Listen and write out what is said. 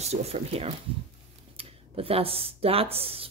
Do it from here. But that's